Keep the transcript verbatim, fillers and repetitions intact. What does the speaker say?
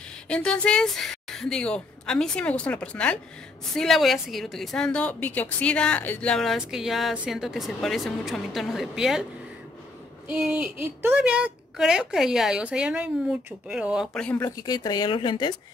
Entonces, digo, a mí sí me gusta en lo personal, sí la voy a seguir utilizando. Vi que oxida, la verdad es que ya siento que se parece mucho a mi tono de piel. Y, y todavía creo que ahí hay, o sea, ya no hay mucho, pero por ejemplo aquí que traía los lentes,